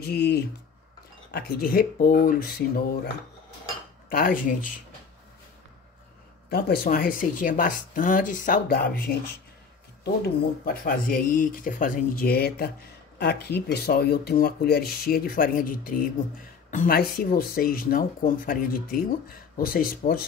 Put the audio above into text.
Aqui de repolho, cenoura, tá, gente? Então, pessoal, uma receitinha bastante saudável, gente. Que todo mundo pode fazer aí, que tá fazendo dieta. Aqui, pessoal, eu tenho uma colher cheia de farinha de trigo. Mas se vocês não comem farinha de trigo, vocês podem